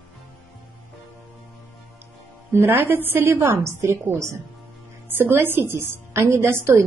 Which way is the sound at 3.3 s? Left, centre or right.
Right.